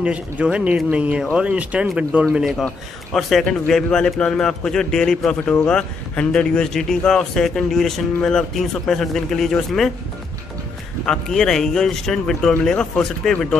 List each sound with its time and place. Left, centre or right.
0.0 s speech: centre
0.8 s speech: right
1.3 s speech: centre
3.1 s a man's voice: centre
11.1 s a man's voice: centre